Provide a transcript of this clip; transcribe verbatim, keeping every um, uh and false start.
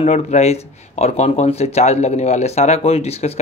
Download price और कौन कौन से चार्ज लगने वाले, सारा कुछ डिस्कस।